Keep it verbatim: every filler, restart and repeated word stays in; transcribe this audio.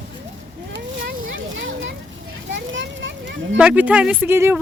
Bak bir tanesi geliyor.